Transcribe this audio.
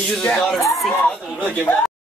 It's secret.